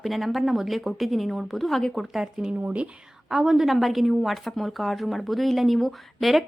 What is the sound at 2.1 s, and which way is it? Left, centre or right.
Speech, centre.